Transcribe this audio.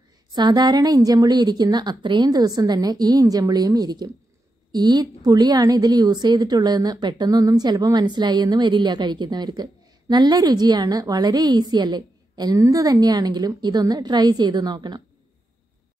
സാധാരണ ഇഞ്ചമ്പുളി ഇരിക്കുന്ന അത്രയും ദിവസം തന്നെ ഈ ഇഞ്ചമ്പുളിയും ഇരിക്കും. ഈ പുളിയാണ് ഇതിൽ യൂസ് ചെയ്തിട്ടുള്ളതെന്ന് പെട്ടെന്നൊന്നും ചിലപ്പോൾ മനസ്സിലായി എന്ന് വരില്ല കഴിക്കുന്നവർക്ക്. നല്ല രുചിയാണ്, വളരെ ഈസി അല്ലേ? എന്ത് തന്നെയാണെങ്കിലും ഇതൊന്ന് ട്രൈ ചെയ്ത് നോക്കണം.